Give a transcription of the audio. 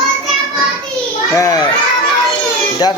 হ্যাঁ, দেখো।